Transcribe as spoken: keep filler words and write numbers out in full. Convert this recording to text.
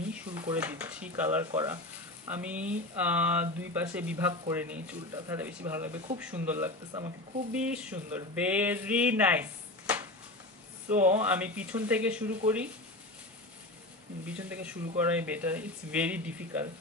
শুরু করে দিচ্ছি কালার করা। আমি দুই পাশে বিভাগ করে নিই চুলটা, তাহলে বেশি ভালো লাগবে। খুব সুন্দর লাগতেছে আমাকে, খুবই সুন্দর, very nice. So আমি পিছন থেকে শুরু করি, পিছন থেকে শুরু করাই better, it's very difficult.